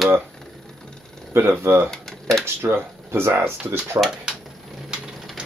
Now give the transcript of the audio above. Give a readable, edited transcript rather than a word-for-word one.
Bit of extra pizzazz to this track.